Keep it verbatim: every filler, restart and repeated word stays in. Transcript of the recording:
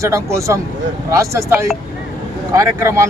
కోసం రాష్ట్ర స్థాయి కార్యక్రమాలు.